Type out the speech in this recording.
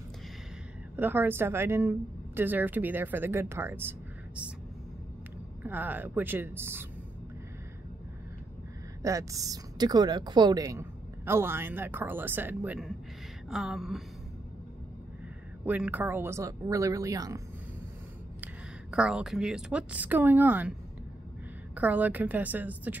The hard stuff, I didn't deserve to be there for the good parts. Which is, that's Dakota quoting a line that Carla said when Carl was really, really young. Carl confused. What's going on? Carla confesses the